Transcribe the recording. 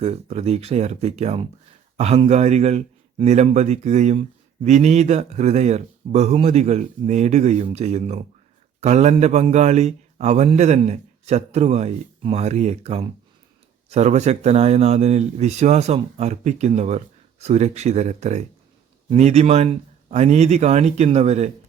പ്രതീക്ഷയർപ്പിക്കാം. അഹങ്കാരികൾ നിലംപതിക്കുകയും വിനീത ഹൃദയർ ബഹുമതികൾ നേടുകയും ചെയ്യുന്നു. കള്ളന്റെ പങ്കാളി അവന്റെ തന്നെ ശത്രുവായി മാറിയേക്കാം. സർവശക്തനായ നാഥനിൽ വിശ്വാസം അർപ്പിക്കുന്നവർ സുരക്ഷിതരത്രേ. നീതിമാൻ അനീതി കാണിക്കുന്നവരെ